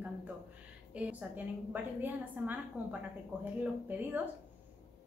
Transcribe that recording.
Encantó. O sea, tienen varios días en la semana como para recoger los pedidos.